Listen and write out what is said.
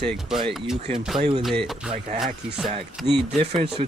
But you can play with it like a hacky sack. The difference